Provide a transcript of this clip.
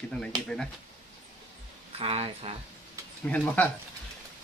กินตรงไหนหยิบเลยนะ ขาขา แม่นว่า